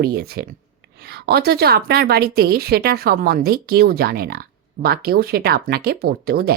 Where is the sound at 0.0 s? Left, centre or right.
Right.